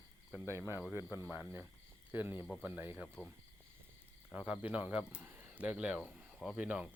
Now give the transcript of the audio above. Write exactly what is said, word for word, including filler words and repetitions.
เพิ่นได้มาเมื่อคืนเพิ่นหมานอยู่คืนนี้บ่ปานใดครับผม เอาครับพี่น้องครับเลิกแล้วขอพี่น้อง